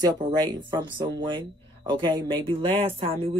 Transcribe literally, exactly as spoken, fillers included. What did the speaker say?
Separating from someone, okay? Maybe last time it was